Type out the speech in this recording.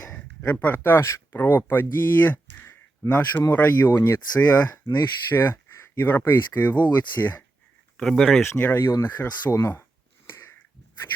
Репортаж про події в нашому районі. Це нижче Європейської вулиці, прибережні райони Херсону.